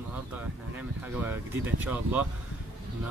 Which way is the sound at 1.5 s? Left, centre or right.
Centre.